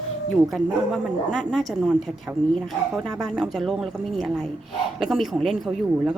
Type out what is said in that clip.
อยู่กันแม่อ้อมว่ามันน่าจะนอนแถวๆนี้นะคะเพราะหน้าบ้านแม่อ้อมจะโล่งแล้วก็ไม่มีอะไร แล้วก็มีของเล่นเขาอยู่แล้ว